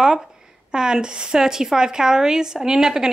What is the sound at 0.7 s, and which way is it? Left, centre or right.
A woman's voice, centre.